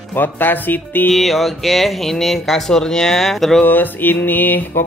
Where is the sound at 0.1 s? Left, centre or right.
Left.